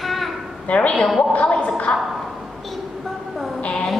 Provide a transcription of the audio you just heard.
Very good. What color is a cup? It's purple. And